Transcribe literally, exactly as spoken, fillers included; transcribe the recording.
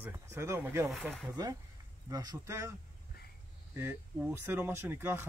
בסדר? הוא מגיע למצב כזה, והשוטר, אה, הוא עושה לו מה שנקרא.